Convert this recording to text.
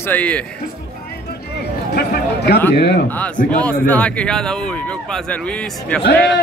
Isso aí. Gabriel. As vozes da vaquejada hoje, meu compadre Zé Luiz, minha fera.